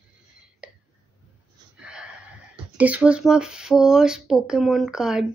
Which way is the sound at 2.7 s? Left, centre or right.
Centre.